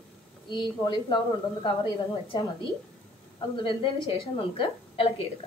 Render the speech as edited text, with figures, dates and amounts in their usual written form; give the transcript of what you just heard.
ഈ കോളിഫ്ലവർ കൊണ്ടൊന്ന് കവർ ചെയ്തങ്ങ് വെച്ചാൽ മതി. അതൊന്ന് വെന്തതിന് ശേഷം നമുക്ക് ഇളക്കിയെടുക്കാം.